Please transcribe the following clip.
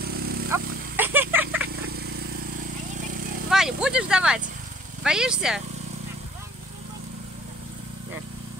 Оп. Ваня, будешь давать? Боишься?